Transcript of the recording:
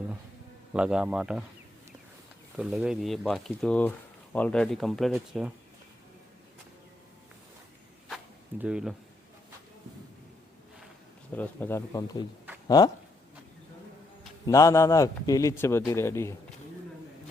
લગાવવા માટે તો લગાવી દઈએ. બાકી તો ઓલરેડી કમ્પ્લીટ જ છે. જોઈ લો, સરસ મજાનું કામ થઈ ગયું. હા, ના ના ના, પેલી જ છે, બધી રેડી છે.